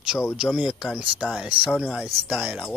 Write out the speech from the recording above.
Chow Jamaican style, sunrise style.